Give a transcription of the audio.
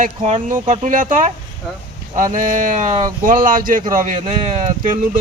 ખોણનું કટું લેતો અને ગોળ લાવજે એક રવિ અને તેલનું.